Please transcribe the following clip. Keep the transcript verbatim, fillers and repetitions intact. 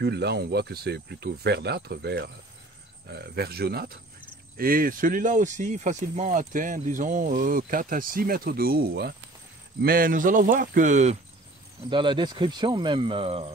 Là, on voit que c'est plutôt verdâtre, vert, euh, vert jaunâtre. Et celui-là aussi, facilement atteint, disons, euh, quatre à six mètres de haut. Hein. Mais nous allons voir que dans la description même euh,